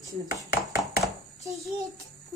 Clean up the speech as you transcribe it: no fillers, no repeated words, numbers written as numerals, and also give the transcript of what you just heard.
İçine düşür. Çeşit.